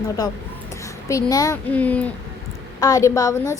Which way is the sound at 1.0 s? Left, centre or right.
Centre.